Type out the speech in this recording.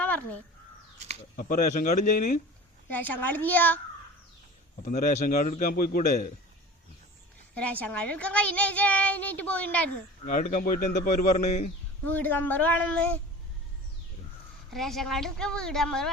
പറഞ്ഞേ. അപ്പൊ ration card ഇല്ല അതിന്? റേഷൻ കാർഡ് ഇല്ല. അപ്പൊ എന്നാ റേഷൻ കാർഡ് എടുക്കാൻ പോയിക്കൂടെ? റേഷൻ കാർഡ് എടുക്കാൻ കഴിഞ്ഞ ആഴ്ച അതിനായിട്ട് പോയിണ്ടായിരുന്നു. കാർഡ് എടുക്കാൻ പോയിട്ട് എന്താ അവർ പറഞ്ഞ്? വീട് നമ്പർ വേണമെന്ന്. റേഷൻ കാർഡ് എടുക്കാൻ വീട് നമ്പർ.